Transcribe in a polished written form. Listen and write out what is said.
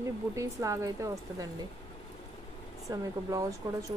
బుటీస్ లాగా అయితే వస్తుందండి. సో మీకు బ్లౌజ్ కూడా.